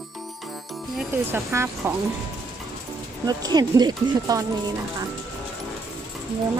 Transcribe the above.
นี่คือสภาพของ รถเข็นเด็กในตอนนี้นะคะ เยอะ